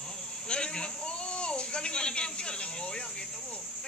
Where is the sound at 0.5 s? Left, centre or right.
Left.